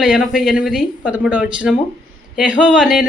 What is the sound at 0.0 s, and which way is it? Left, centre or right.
Speech, centre.